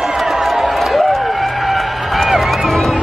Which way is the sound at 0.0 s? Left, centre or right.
Centre.